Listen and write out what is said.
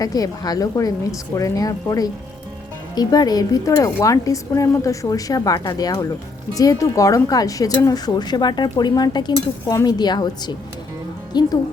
এটাকে ভালো করে মিক্স করে নেওয়ার পরেই এবার এর ভিতরে 1 টিস্পুনের মতো সরষে বাটা দেওয়া হলো। যেহেতু গরমকাল সেজন্য সর্ষে বাটার পরিমাণটা কিন্তু কমই দেওয়া হচ্ছে, কিন্তু।